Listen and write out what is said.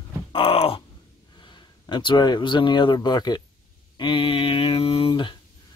Oh, that's right. It was in the other bucket. And